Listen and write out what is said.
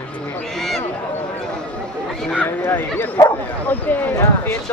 Media y 10.